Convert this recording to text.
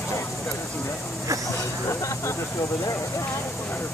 We're just over there.